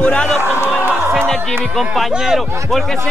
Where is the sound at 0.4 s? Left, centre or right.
Right.